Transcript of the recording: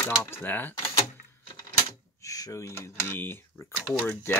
Stop that. Show you the record deck.